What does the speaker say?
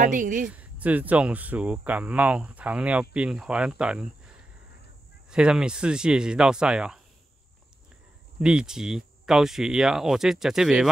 治中暑、感冒、糖尿病、黄疸，这啥物四泻是落屎哦，痢疾、高血压，哦，这食这袂。